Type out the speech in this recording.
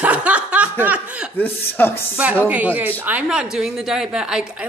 This sucks so much. Okay, you guys, I'm not doing the diet, but I